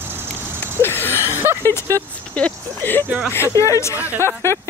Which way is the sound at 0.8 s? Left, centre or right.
Left.